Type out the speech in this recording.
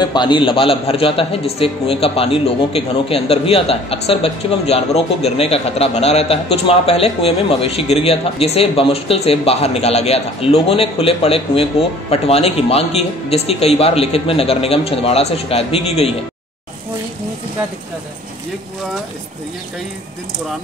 पानी लबालब भर जाता है, जिससे कुएं का पानी लोगों के घरों के अंदर भी आता है। अक्सर बच्चे एवं जानवरों को गिरने का खतरा बना रहता है। कुछ माह पहले कुएं में मवेशी गिर गया था, जिसे बमुश्किल से बाहर निकाला गया था। लोगों ने खुले पड़े कुएं को पटवाने की मांग की है, जिसकी कई बार लिखित में नगर निगम छिंदवाड़ा से शिकायत भी की गई है। तो ये कुएं से क्या दिक्कत है? ये कुआं ये कई दिन पुराना।